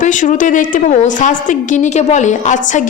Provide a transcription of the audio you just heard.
শুরুতে দেখতে পাবো স্বাস্তিক গিনিকে বলে, আচ্ছা।